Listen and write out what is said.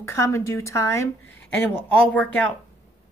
Come in due time, and it will all work out.